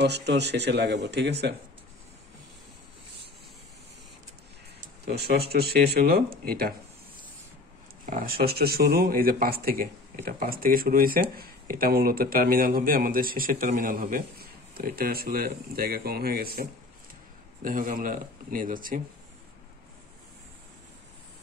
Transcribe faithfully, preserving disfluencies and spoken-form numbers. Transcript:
ষষ্ঠর শেষে লাগাবো, ঠিক আছে? তো ষষ্ঠ শেষ হলো এটা, আর ষষ্ঠ শুরু এই যে পাঁচ থেকে, এটা পাঁচ থেকে শুরু হয়েছে। এটা মূলত টার্মিনাল হবে, আমাদের শেষের টার্মিনাল হবে। তো এটা আসলে জায়গা কম হয়ে গেছে, যাই হোক আমরা নিয়ে যাচ্ছি।